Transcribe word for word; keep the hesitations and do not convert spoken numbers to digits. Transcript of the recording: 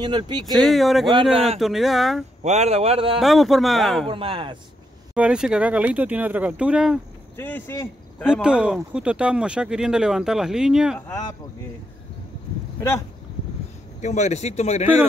El pique. Sí, ahora que viene la nocturnidad. Guarda, guarda. Vamos por más. Vamos por más. Parece que acá Carlito tiene otra captura. Sí, sí. Justo, justo estábamos ya queriendo levantar las líneas. Ajá, porque... Mirá. Que un bagrecito, un bagre negro.